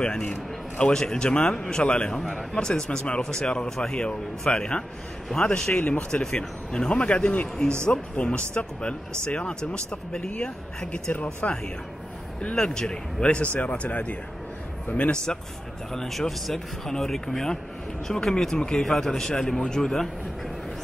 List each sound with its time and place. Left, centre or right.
0.0 s speech: centre
2.1 s speech: centre; by 14.1 s left
15.3 s speech: centre